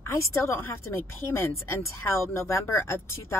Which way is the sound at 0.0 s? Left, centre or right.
Left.